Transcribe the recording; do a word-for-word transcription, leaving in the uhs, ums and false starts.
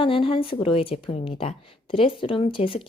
는 한스그로의 제품입니다. 드레스룸 제습.